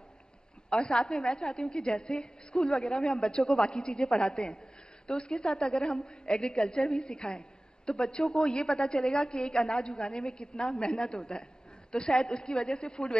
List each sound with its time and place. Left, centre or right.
0.7 s a woman's voice: left